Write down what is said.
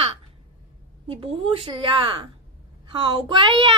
你不护食呀？好乖呀。